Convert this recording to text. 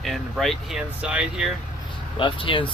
and right hand side here. Left hand